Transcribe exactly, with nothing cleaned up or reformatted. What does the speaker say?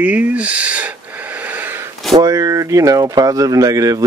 Wired, you know, positive and negative.